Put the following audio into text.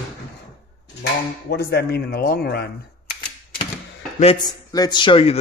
What does that mean in the long run? Let's show you